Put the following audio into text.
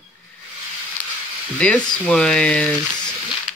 This was